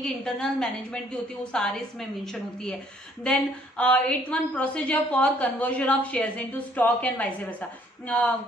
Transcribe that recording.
Internal management की होती है, वो सारे इसमें मेंशन होती है। Then eighth one, procedure for conversion of shares into stock and vice versa.